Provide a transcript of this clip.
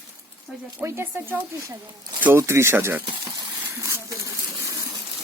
ওইটা স্যার 34,000। 34,000।